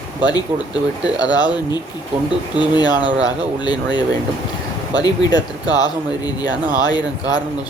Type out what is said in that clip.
பலி கொடுத்துவிட்டு, அதாவது நீக்கி கொண்டு தூய்மையானவராக உள்ளே நுழைய வேண்டும். பலிபீடத்திற்கு ஆகம ரீதியான 1000 காரணங்கள்.